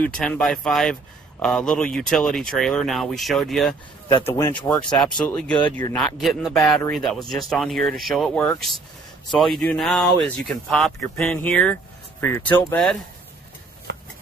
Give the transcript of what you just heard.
10x5 little utility trailer. Now we showed you that the winch works absolutely good. You're not getting the battery. That was just on here to show it works. So all you do now is you can pop your pin here for your tilt bed.